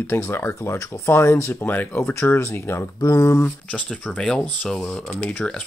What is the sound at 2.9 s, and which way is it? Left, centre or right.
Speech, left.